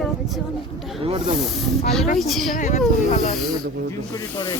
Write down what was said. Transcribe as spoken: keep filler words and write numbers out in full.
এবার দেখো।